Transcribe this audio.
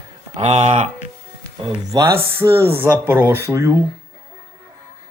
А вас запрошую.